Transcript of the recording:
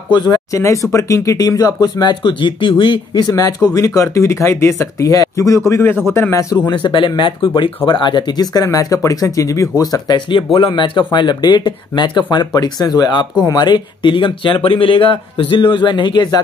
आपको जो है चेन्नई सुपर किंग की टीम जो आपको इस मैच को जीतती हुई, इस मैच को विन करती हुई दिखाई दे सकती है। क्योंकि कभी कभी ऐसा होता है ना, मैच शुरू होने से पहले मैच कोई बड़ी खबर आ जाती है, जिस कारण मैच का प्रेडिक्शन चेंज भी हो सकता है। इसलिए बोला मैच का final update, match का फाइनल प्रेडिक्शन जो है आपको हमारे टेलीग्राम चैनल पर ही मिलेगा। तो जिन लोगों ने ज्वाइन नहीं किया।